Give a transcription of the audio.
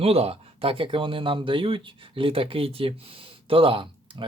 Ну да, так як вони нам дають літаки ті, то да.